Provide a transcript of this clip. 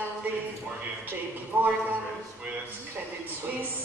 JP Morgan, Credit Suisse,